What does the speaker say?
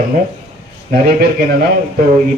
வரணும். நிறைய பேருக்கு என்னன்னா இப்போ.